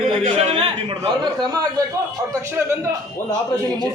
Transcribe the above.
ತಕ್ಷಣವೇ ಅವ್ರ ಮೇಲೆ ಕ್ರಮ ಆಗಬೇಕು. ಅವ್ರ ತಕ್ಷಣ ಬಂದು ಒಂದು ಆಪರೇಷನ್.